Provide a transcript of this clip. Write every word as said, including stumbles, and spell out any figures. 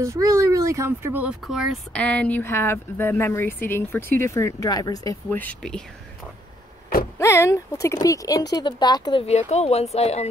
It's really, really comfortable, of course, and you have the memory seating for two different drivers if wished be. Then we'll take a peek into the back of the vehicle once I